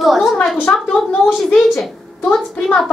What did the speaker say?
Nu, numai cu 7, 8, 9 și 10. Toți prima